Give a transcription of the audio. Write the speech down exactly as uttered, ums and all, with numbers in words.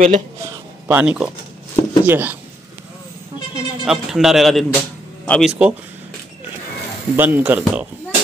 पहले पानी को ये अब ठंडा रहेगा दिन भर। अब इसको बंद कर दो।